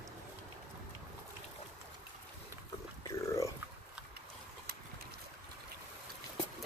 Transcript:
Good girl.